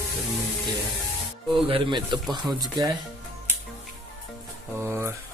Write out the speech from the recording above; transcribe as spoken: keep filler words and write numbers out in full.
फिर मिलते हैं। तो घर में तो पहुंच गए और।